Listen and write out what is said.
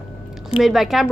It's made by Cadbury.